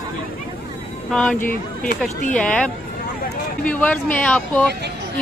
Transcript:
हाँ जी, ये कश्ती है। व्यूवर्स, मैं आपको।